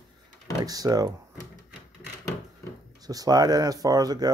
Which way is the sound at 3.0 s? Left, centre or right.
Centre.